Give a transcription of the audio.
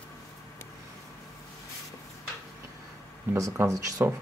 Для заказа часов.